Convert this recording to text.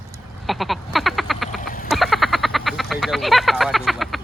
થઈ જવું, ખાવા જવું.